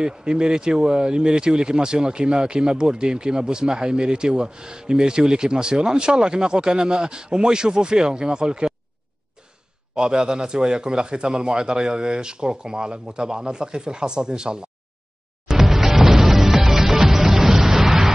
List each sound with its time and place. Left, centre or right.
0.0 s speech: right
9.9 s speech: right
15.4 s music: centre